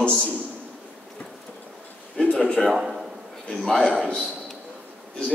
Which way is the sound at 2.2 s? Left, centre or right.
Left.